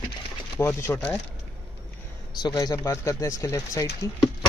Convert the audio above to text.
बहुत ही छोटा है। सो गाइस, अब बात करते हैं इसके लेफ्ट साइड की।